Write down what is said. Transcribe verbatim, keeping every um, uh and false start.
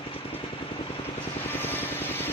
(no speech)